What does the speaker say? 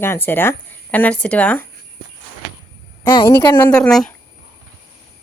കാണിച്ചു തരാം. കണ്ണടച്ചിട്ട് വാ. ആ, ഇനി കണ്ണൊന്ന് തുറന്നേ.